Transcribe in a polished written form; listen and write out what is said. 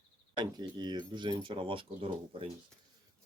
Маленький і дуже він вчора важко дорогу переніс.